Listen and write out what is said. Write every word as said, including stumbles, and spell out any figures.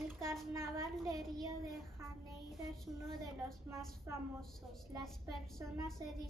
El Carnaval de Río de Janeiro es uno de los más famosos. Las personas se.